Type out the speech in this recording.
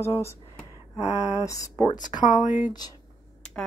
Sports College.